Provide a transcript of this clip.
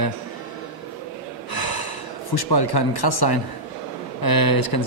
Fußball kann krass sein. Es kann.